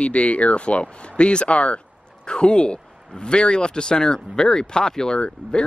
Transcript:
Day Airflo. These are cool, very left to center, very popular, very